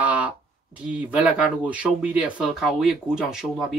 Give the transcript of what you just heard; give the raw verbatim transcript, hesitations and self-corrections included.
ဒီ Vallecano ကိုရှုံးပြီးတဲ့ Falcao ရဲ့ဂိုးကြောင့်ရှုံးသွားပြီး။